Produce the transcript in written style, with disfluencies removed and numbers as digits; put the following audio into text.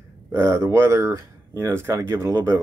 The weather, you know, is kind of giving a little bit of